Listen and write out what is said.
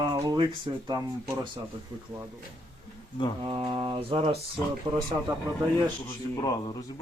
OLX там поросяток викладував. Да. А зараз поросята продаєш чи Розібрали.